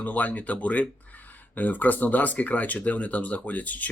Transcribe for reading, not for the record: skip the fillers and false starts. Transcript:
Тренувальні табори в Краснодарський край, чи де вони там знаходяться, чи